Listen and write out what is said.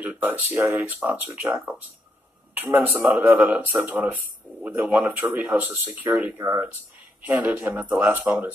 By CIA-sponsored jackals. Tremendous amount of evidence that one of Torrijos' security guards handed him at the last moment.